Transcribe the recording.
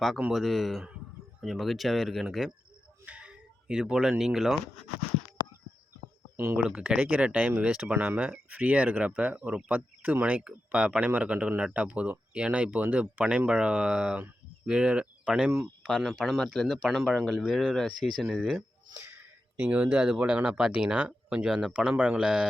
பார்க்கும்போது கொஞ்சம் மகிழ்ச்சியாகவே இருக்குது எனக்கு. இது போல் நீங்களும் உங்களுக்கு கிடைக்கிற டைம் வேஸ்ட்டு பண்ணாமல் ஃப்ரீயாக இருக்கிறப்ப ஒரு 10 பனை மரக்கன்றுகள் நட்டால் போதும். ஏன்னா இப்போ வந்து பனைம்பழம் விழுற பனை மரத்துலேருந்து பனம்பழங்கள் விழுற சீசன் இது. நீங்கள் வந்து அது போல் எங்கேனா பார்த்தீங்கன்னா கொஞ்சம் அந்த பனம்பழங்களை.